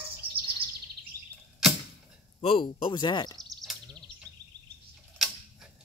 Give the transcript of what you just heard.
Whoa, what was that?